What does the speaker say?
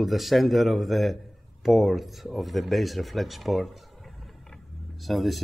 To the center of the port, of the bassReflex port. So this